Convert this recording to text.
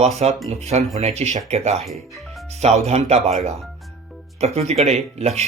प्रवासात नुकसान होण्याची शक्यता आहे. सावधानता बाळगा. प्रकृतीकडे लक्ष.